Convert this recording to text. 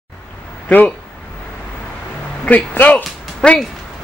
2, 3, go! Bring!